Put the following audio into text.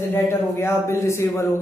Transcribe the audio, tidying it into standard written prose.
Debtor हो गया, bill receivable हो।